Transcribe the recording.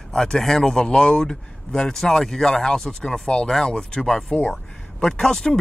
to handle the load, that it's not like you got a house that's going to fall down with 2x4. But custom